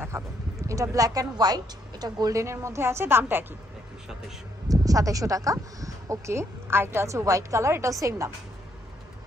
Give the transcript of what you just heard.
দেখাবো। এটা black and white, এটা গোল্ডেনের মধ্যে আছে, দামটা একই 2700 টাকা। ওকে, আরেকটা আছে হোয়াইট কালার, এটাও সেম দাম।